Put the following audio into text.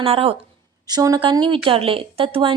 आहोत. शौनकांनी विचारले, तत्वांची.